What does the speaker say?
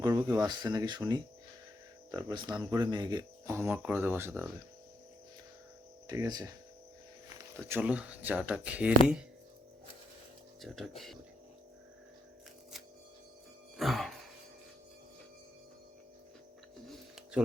করবো, কেউ আসছে নাকি শুনি, তারপরে স্নান করে মেয়েকে হোমওয়ার্ক করাতে বসাতে হবে। ঠিক আছে, তো চলো চাটা খেয়ে নিই, চাটা খেয়ে চলো।